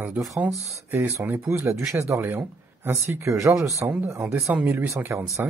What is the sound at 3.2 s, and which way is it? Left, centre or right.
Speech, right.